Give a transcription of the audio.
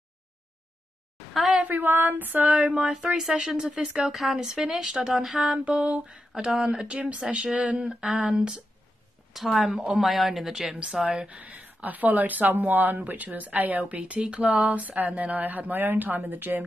Hi everyone, so my 3 sessions of This Girl Can is finished. I done handball, I done a gym session and time on my own in the gym. So I followed someone, which was ALBT class, and then I had my own time in the gym.